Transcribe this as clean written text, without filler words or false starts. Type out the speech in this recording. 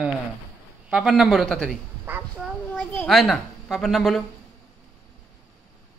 পাপার নাম বলো তাড়াতাড়ি। আয় না, পাপার নাম বলো।